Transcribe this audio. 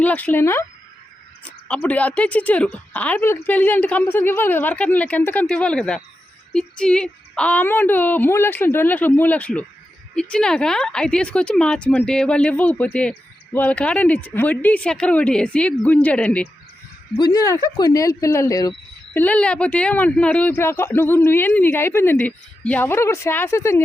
లక్షలైనా అప్పుడు తెచ్చిచ్చారు. ఆడపిల్లకి పెళ్లి అంటే కంపల్సరీగా ఇవ్వాలి కదా, వరకట్నం లెక్క ఎంతకంత ఇవ్వాలి కదా. ఇచ్చి ఆ అమౌంట్ 3 లక్షలు, 2 లక్షలు, 3 లక్షలు ఇచ్చినాక అవి తీసుకొచ్చి మార్చమంటే వాళ్ళు ఇవ్వకపోతే వాళ్ళ కాడండి వడ్డీ చక్కెర వడ్డీ వేసి గుంజాడండి. గుంజినాక కొన్నేళ్ళు పిల్లలు లేరు. పిల్లలు లేకపోతే ఏమంటున్నారు ఇప్పుడు? నువ్వేంది, నీకు అయిపోయిందండి. ఎవరు కూడా శాశ్వతంగా.